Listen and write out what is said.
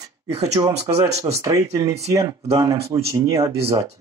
И хочу вам сказать, что строительный фен в данном случае не обязателен.